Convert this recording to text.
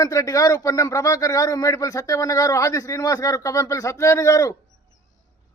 రెడ్డి గారు, పొన్నం ప్రభాకర్ గారు, మేడిపల్లి సత్యవన్న గారు, ఆది శ్రీనివాస్ గారు, కవ్వంపల్లి సత్యనారాయణ గారు.